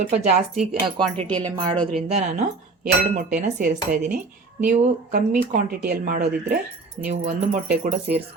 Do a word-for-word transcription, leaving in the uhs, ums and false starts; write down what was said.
ಸ್ವಲ್ಪ ಜಾಸ್ತಿ ಕ್ವಾಂಟಿಟಿಯಲ್ಲಿ ಮಾಡೋದ್ರಿಂದ ನಾನು ಎರಡು ಮೊಟ್ಟೆನ ಸೇರಿಸ್ತಾ ಇದ್ದೀನಿ. ನೀವು ಕಮ್ಮಿ ಕ್ವಾಂಟಿಟಿಯಲ್ಲಿ ಮಾಡೋದಿದ್ದರೆ ನೀವು ಒಂದು ಮೊಟ್ಟೆ ಕೂಡ ಸೇರಿಸ್ಕೊ.